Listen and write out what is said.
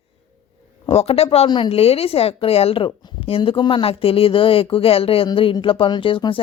ఒకటే ప్రాబ్లం అండి, లేడీస్ ఎక్కడ వెళ్ళరు. ఎందుకమ్మా నాకు తెలియదు, ఎక్కువగా వెళ్ళరు. అందరూ ఇంట్లో పనులు చేసుకుని.